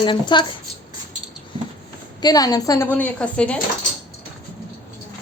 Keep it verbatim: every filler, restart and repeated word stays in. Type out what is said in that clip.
Annem tak. Gel annem, sen de bunu yıka Selin.